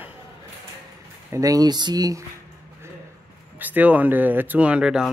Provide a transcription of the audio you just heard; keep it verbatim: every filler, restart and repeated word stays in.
And then you see, still on the two hundred amp.